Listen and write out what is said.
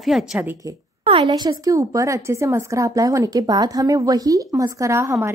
अच्छा दिखे। आईलैशेस के ऊपर अच्छे से मस्करा अप्लाई होने के बाद हमें वही मस्करा हमारे।